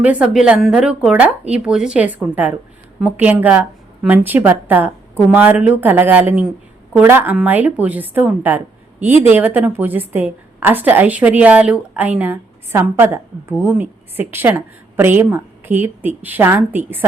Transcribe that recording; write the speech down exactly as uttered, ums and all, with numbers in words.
సభ్యులందరూ కూడా ఈ పూజ చేసుకుంటారు. ముఖ్యంగా మంచి భర్త, కుమారులు కలగాలని కూడా అమ్మాయిలు పూజిస్తూ ఉంటారు. ఈ దేవతను పూజిస్తే అష్ట ఐశ్వర్యాలు అయిన సంపద, భూమి, శిక్షణ, ప్రేమ, కీర్తి, శాంతి.